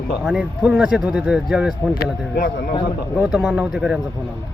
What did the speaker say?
आणि फुल नशेत होते ते ज्यावेळेस फोन केला त्यावेळेस. गौतम अण्णा उतेकर यांचा फोन आला.